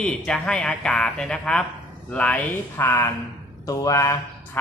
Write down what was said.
จะให้อากาศเนี่ยนะครับ ไหลผ่านตัว